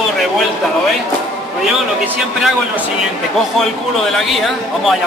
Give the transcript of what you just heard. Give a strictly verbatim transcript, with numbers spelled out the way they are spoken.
Revuelta, ¿lo veis? Pues yo lo que siempre hago es lo siguiente, cojo el culo de la guía, vamos a